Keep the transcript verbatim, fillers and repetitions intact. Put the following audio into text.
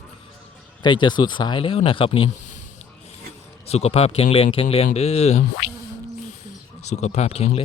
ใกล้จะสุดสายแล้วนะครับนี่ สุขภาพแข็งแรงแข็งแรงเด้อ สุขภาพแข็งแรง